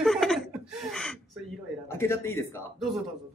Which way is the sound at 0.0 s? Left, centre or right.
Centre.